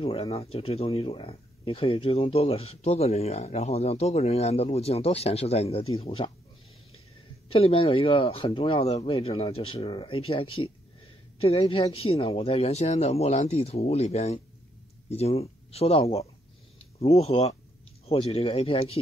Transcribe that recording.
主人呢，就追踪女主人。你可以追踪多个多个人员，然后让多个人员的路径都显示在你的地图上。这里面有一个很重要的位置呢，就是 API key。这个 API key 呢，我在原先的墨兰地图里边已经说到过，如何获取这个 API key。